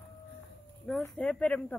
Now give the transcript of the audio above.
No sé, pero mi papá.